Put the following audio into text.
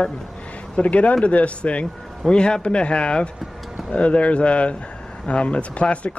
So to get under this thing, we happen to have, it's a plastic.